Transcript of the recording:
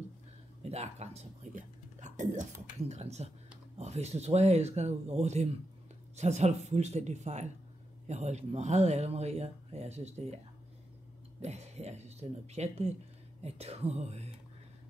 Men der er grænser, Maria. Der er fucking grænser. Og hvis du tror, jeg elsker dig ud over dem, så tager du fuldstændig fejl. Jeg holdt meget af dig, Maria, og jeg synes, det er noget pjat, det, at du.